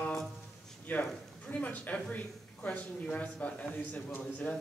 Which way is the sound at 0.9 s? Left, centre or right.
Left.